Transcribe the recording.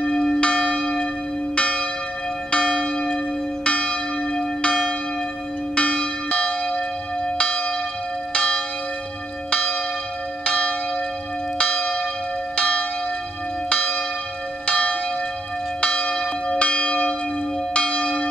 (no speech)